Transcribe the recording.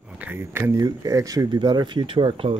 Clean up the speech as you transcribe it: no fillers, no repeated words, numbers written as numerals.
Okay, can you actually be better if you two are close?